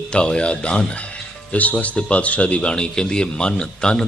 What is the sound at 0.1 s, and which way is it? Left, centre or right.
Speech, centre.